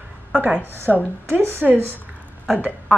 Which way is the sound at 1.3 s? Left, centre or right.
Right.